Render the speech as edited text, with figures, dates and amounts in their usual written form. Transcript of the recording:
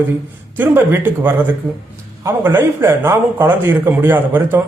திரும்ப வீட்டுக்கு வர்றதுக்கு. அவங்க லைஃப்ல நாமும் கலந்து இருக்க முடியாத வருத்தம்.